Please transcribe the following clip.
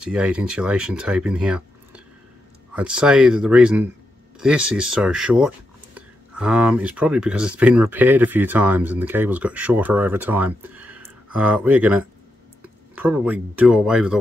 68 insulation tape in here. I'd say that the reason this is so short is probably because it's been repaired a few times and the cable's got shorter over time. We're going to probably do away with all